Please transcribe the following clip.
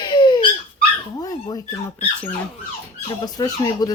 Ой, бой, яке воно противне. Треба срочно її буде.